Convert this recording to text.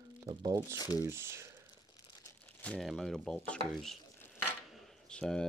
The bolt screws. Yeah, motor bolt screws. So